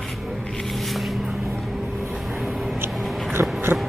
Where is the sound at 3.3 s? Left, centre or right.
Right.